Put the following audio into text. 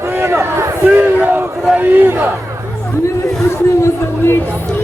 Сильна Україна! Ми розпочнемо за мить.